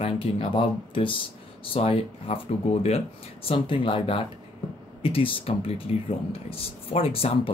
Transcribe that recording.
Ranking above this, so I have to go there, something like that. It is completely wrong, guys. For example,